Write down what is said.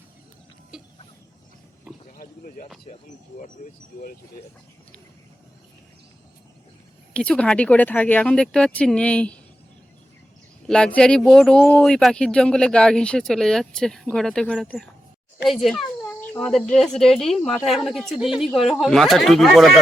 কিছু ঘাঁটি করে থাকে, এখন দেখতে পাচ্ছি নেই। লাক্সারি বোট ওই পাখির জঙ্গলে গা ঘেঁষে চলে যাচ্ছে ঘোরাতে ঘোরাতে। এই যে আমাদের ড্রেস রেডি, মাথায় এখনো কিছু দিইনি, গরম হবে। মাথার টুপি পরা।